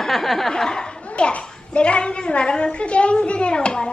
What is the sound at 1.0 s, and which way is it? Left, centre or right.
A child's voice, left.